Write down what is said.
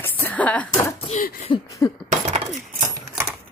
Alexa.